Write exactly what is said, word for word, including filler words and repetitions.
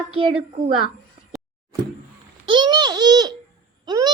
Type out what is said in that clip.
ആക്കിയെടുക്കുക. ഇനി ഈ ഇനി.